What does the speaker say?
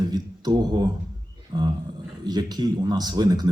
Від того, який у нас виникне.